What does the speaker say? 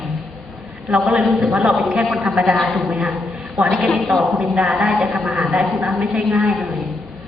เราก็เลยรู้สึกว่าเราเป็นแค่คนธรรมดาถูกไหมคะกว่าที่จะติดต่อคุณลินดาได้จะทำอาหารได้คุณนะไม่ใช่ง่ายเลย